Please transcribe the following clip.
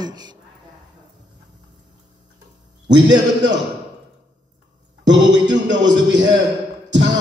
We never know. But what we do know is that we have time.